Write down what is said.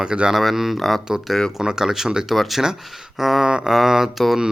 আমাকে জানাবেন। তো কোনো কালেকশন দেখতে পাচ্ছি না। তো।